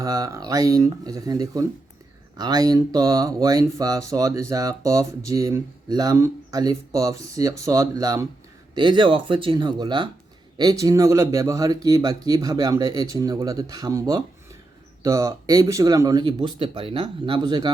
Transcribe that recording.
আইন, এখানে দেখুন আইন, ত, ওয়াইন, ফা, সদ, জা, কফ, জিম, লাম, আলিফ, কফ, সদ, লাম। তো এই যে ওয়াকফের চিহ্নগুলা, এই চিহ্নগুলো ব্যবহার কি বা কীভাবে আমরা এই চিহ্নগুলোতে থামবো, তো এই বিষয়গুলো আমরা অনেকেই বুঝতে পারি না, না বোঝার।